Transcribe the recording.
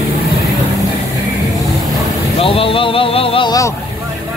Vēl, vēl, vēl, vēl, vēl, vēl, vēl.